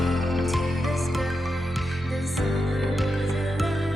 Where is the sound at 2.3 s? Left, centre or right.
Centre.